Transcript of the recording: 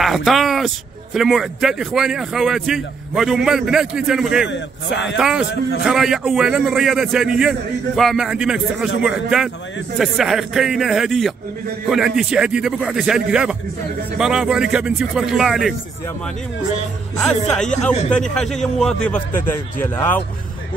19 في المعدل اخواني اخواتي، وهادو هما البنات اللي تنبغيو. 19 قرايه اولا، الرياضة ثانيا، فما عندي ما 19 المعدل، تستحقين هديه. كون عندي شي هديه دابا كون عطيتها لك دابا. برافو عليك بنتي وتبارك الله عليك. عاد هي او ثاني حاجة هي مواظبه في التدريب ديالها.